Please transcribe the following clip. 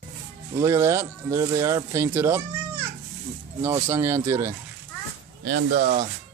Look at that. There they are, painted up. No, sange antire. And